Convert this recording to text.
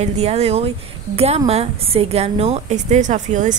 El día de hoy, Gama se ganó este desafío de